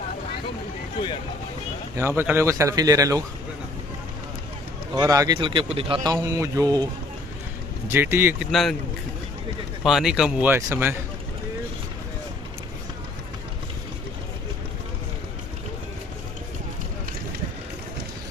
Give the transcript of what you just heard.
यहाँ पर खड़े होकर सेल्फी ले रहे हैं लोग। और आगे चल के आपको दिखाता हूँ जो जेटी कितना पानी कम हुआ है इस समय।